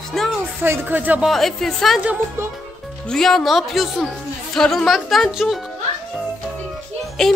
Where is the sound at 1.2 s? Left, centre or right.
Centre.